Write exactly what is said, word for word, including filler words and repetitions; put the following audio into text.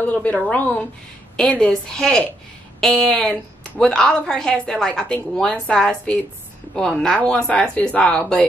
A little bit of room in this hat. And with all of her hats, they're like, I think one size fits, well, not one size fits all, but